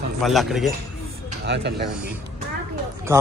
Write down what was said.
మళ్ళీ అక్కడికి.